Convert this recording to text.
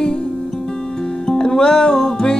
And where we'll be.